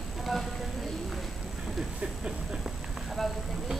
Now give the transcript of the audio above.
About the technique. About the technique.